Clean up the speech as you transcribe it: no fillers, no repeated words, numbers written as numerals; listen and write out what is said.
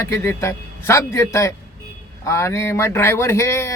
के देता है, सब देता है. आणि मग ड्रायव्हर हे.